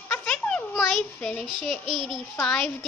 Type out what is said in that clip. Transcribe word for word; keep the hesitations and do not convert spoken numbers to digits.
I think we might finish it eighty-five.